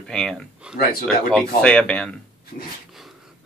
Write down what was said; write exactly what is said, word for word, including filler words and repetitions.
Japan. They're Right, so that would be called Saban.